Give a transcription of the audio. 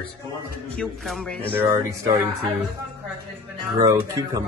Cucumbers. And they're already starting to grow cucumbers.